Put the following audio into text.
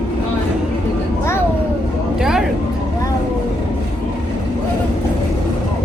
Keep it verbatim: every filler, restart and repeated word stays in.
Wow. Dark. Wow.